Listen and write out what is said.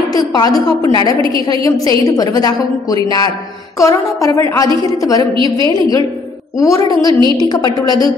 அனைத்து பாதுகாப்பு நடவடிக்கைகளையும் செய்து வருவதாகவும் கூறினார். கொரோனா பரவல் அதிகரித்து வரும் இவ்வேளையில் ஊரடங்கு நீட்டிக்கப்பட்டுள்ளது.